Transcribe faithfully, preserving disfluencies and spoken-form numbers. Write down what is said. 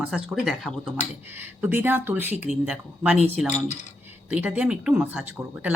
Massage করে দেখাবো তোমাদের। পুদিনা তুলসী ক্রিম দেখো বানিয়েছিলাম আমি, তো এটা দিয়ে আমি একটু মাসাজ করবো। এটা।